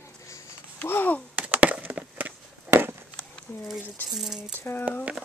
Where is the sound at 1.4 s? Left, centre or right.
Right.